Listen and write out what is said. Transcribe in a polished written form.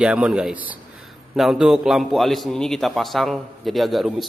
Diamond guys. Nah, untuk lampu alis ini kita pasang jadi agak rumit.